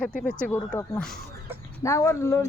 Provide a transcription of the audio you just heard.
খেতে পাচ্ছে গরুটা আপনার। না, ও।